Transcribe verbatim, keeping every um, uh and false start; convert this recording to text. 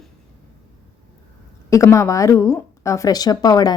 ఇక మా వారు ఫ్రెష్ అప్ అవ్వడానికి.